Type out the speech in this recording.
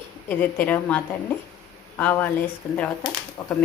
ఇది తిరగమాత అండి. ఆవాలు వేసుకున్న తర్వాత ఒక.